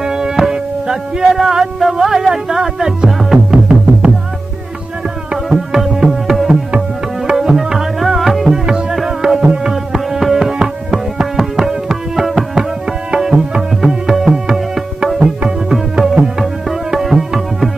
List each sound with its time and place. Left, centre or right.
0.0 s music: centre
5.5 s music: centre
7.2 s tabla: centre
9.4 s music: right
9.7 s music: centre
13.1 s tabla: centre
13.6 s music: centre
15.1 s tabla: right
15.7 s music: centre